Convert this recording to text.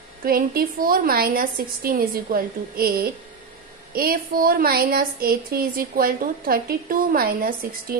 24 minus 16 is equal to 8. A4 minus A3 is equal to 32 minus 16.